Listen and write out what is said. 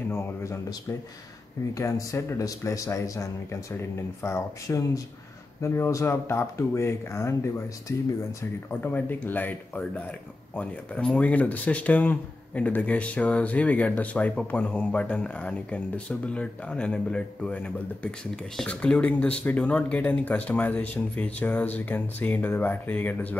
No always on display. We can set the display size and we can set it in 5 options. Then we also have tap to wake and device theme. You can set it automatic, light or dark on your preference. Moving into the system, into the gestures, here we get the swipe up on home button and you can disable it and enable it to enable the pixel gesture. Excluding this, we do not get any customization features. You can see into the battery, you get this.